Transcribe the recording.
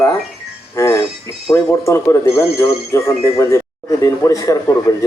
হ্যাঁ পরিবর্তন করে দিবেন। যখন দেখবেন যে প্রতিদিন পরিষ্কার করবেন।